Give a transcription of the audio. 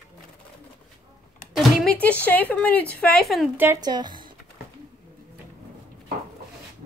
De limiet is 7 minuten 35.